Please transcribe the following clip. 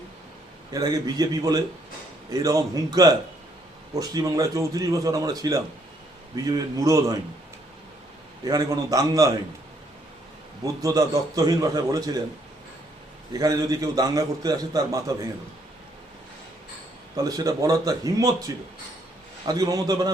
এর আগে বিজেপি বলে এইরকম হুঙ্কার পশ্চিমবাংলায় 34 বছর আমরা ছিলাম, বিজেপির মুরদ হয়নি, এখানে কোনো দাঙ্গা হয়নি। বুদ্ধ তার দত্তহীন ভাষায় বলেছিলেন, এখানে যদি কেউ দাঙ্গা করতে আসে তার মাথা ভেঙে দেবে। তাহলে সেটা বলার তার হিম্মত ছিল। আজকে মমতা ব্যানার্জি।